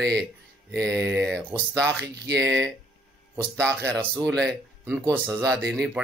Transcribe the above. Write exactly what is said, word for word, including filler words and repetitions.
गुस्ताखी किए हैं, गुस्ताख रसूल है, उनको सज़ा देनी पड़े।